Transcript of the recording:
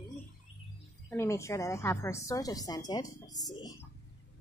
Let me make sure that I have her sort of scented. Let's see.